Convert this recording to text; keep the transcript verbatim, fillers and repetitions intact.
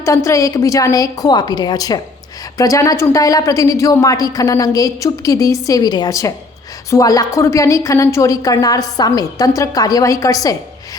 તંત્ર એકબીજાને ખો આપી રહ્યા છે. પ્રજાના ચૂંટાયેલા પ્રતિનિધિઓ માટી ખનન અંગે ચૂપકીદી સેવી રહ્યા છે. શું આ લાખો રૂપિયાની ખનન ચોરી કરનાર સામે તંત્ર કાર્યવાહી કરશે?